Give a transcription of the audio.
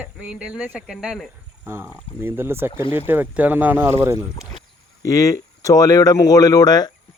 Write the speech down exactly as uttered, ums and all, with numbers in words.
നീന്തലിന് സെക്കൻഡാണ്. ആ, നീന്തലിൽ സെക്കൻഡ് കിട്ടിയ വ്യക്തിയാണെന്നാണ് ആൾ പറയുന്നത്. ഈ ചോലയുടെ മുകളിലൂടെ.